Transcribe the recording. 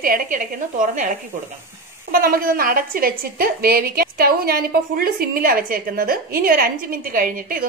ഇടയ്ക്കിടയ്ക്കൊന്ന് തുറന്ന് ഇളക്കി കൊടുക്കണം. അപ്പൊ നമുക്കിതൊന്ന് അടച്ച് വെച്ചിട്ട് വേവിക്കാം. സ്റ്റൗ ഞാനിപ്പോ ഫുള്ള് സിമ്മിലാണ് വെച്ചേക്കുന്നത്. ഇനി ഒരു 5 മിനിറ്റ് കഴിഞ്ഞിട്ട് ഇത്.